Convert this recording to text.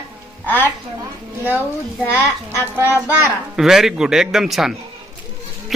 8, 9, 10, 11, 12. Very good, एकदम छान.